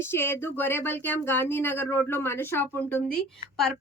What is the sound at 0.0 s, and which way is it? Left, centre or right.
Speech, centre.